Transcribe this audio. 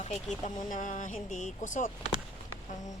Makikita mo na hindi kusot ang